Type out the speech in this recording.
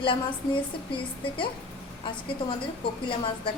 কোকিলা মাছ নিয়ে এসেছে ফ্রিজ থেকে। আজকে তোমাদের কোকিলা মাছ।